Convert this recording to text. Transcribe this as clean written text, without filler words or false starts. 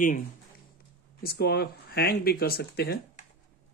इसको आप हैंग भी कर सकते हैं।